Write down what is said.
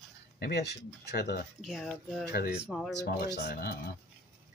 Maybe I should try the smaller side. I don't know.